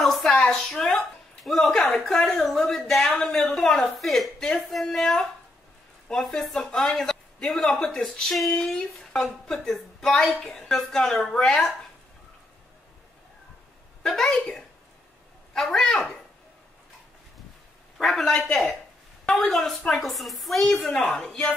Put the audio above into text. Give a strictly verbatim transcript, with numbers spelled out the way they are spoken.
Size shrimp. We're gonna kind of cut it a little bit down the middle. We wanna fit this in there. We're gonna fit some onions. Then we're gonna put this cheese. We're gonna put this bacon. Just gonna wrap the bacon around it. Wrap it like that. Now we're gonna sprinkle some seasoning on it. Yes.